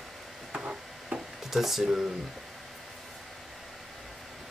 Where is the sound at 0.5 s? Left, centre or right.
Right.